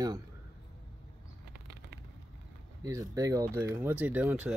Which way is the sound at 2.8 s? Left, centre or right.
Centre.